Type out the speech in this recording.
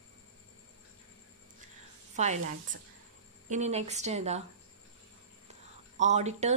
5 lakhs. ഇനി next ഏതാ? Auditors.